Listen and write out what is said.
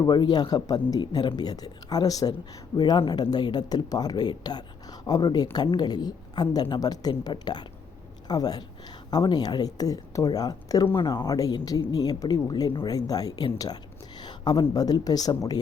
வழியாக பந்தி நிரம்பியது. அரசர் விழா நடந்த இடத்தில் பார்வையிட்டார். அவருடைய கண்களில் அந்த நபர் தென்பட்டார். அவர் அவனை அழைத்து, தோழா, திருமண ஆடையின்றி நீ எப்படி உள்ளே நுழைந்தாய் என்றார். அவன் பதில் பேச முடியாமல்.